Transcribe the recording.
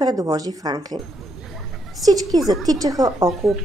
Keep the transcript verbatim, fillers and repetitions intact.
Предложи Франклин. Всички затичаха около.